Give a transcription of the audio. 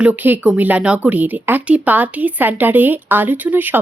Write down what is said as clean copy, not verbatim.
উপলক্ষে কুমিল্লা নগরীর একটি পার্টি সেন্টারে আলোচনা সভা।